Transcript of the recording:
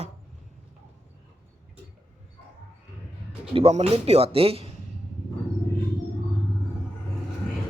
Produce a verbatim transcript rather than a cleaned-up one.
Di ba man limpyo ate?